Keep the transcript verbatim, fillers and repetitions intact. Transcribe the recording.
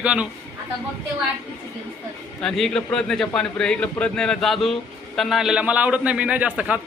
कानू. आता बघते वाट तिची घेऊन तर. आणि इकडे प्रज्ञाच्या पाणीपुरी, इकडे प्रज्ञाला जादू त्यांना आणलेल्या. मला आवडत नाही, मी नाही जास्त खात.